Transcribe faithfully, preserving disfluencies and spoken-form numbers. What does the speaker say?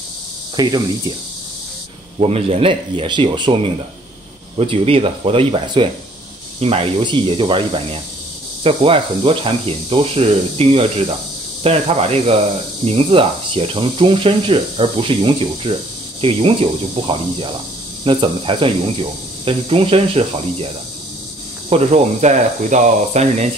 可以这么理解。我们人类也是有寿命的。我举个例子，活到一百岁，你买个游戏也就玩一百年。在国外很多产品都是订阅制的，但是他把这个名字啊写成终身制，而不是永久制。这个永久就不好理解了。那怎么才算永久？但是终身是好理解的。或者说，我们再回到三十年前。